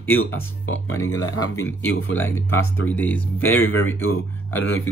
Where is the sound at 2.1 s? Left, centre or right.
Centre.